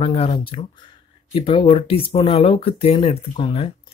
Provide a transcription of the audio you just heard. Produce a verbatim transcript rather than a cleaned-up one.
வணங்க ஆரம்பிச்சிடும். இப்போ ஒரு டீஸ்பூன் அளவுக்கு தேன் எடுத்துக்கோங்க.